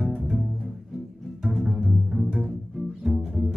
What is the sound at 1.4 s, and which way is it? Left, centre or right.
Double bass, centre.